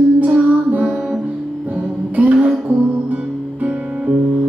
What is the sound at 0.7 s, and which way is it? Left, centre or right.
Music, right.